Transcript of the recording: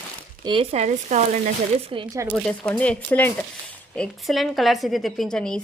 ఏ శారీస్ కావాలన్నా సరే screen shot కొట్టేసుకోండి. Excellent excellent colours అయితే తెప్పించాను ఈ.